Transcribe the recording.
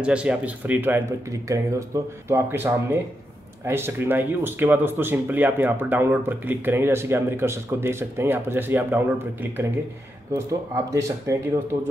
जैसे आप इस फ्री ट्रायल पर क्लिक करेंगे दोस्तों तो आपके सामने ऐसी स्क्रीन आएगी। उसके बाद दोस्तों सिंपली आप यहाँ पर डाउनलोड पर क्लिक करेंगे। जैसे कि आप मेरे कर्सर को देख सकते हैं यहाँ पर, जैसे ही आप डाउनलोड पर क्लिक करेंगे तो दोस्तों आप देख सकते हैं कि दोस्तों।